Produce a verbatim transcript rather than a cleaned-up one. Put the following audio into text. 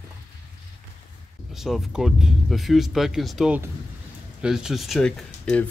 So I've got the fuse pack installed. Let's just check if